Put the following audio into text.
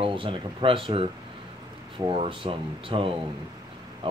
And a compressor for some tone.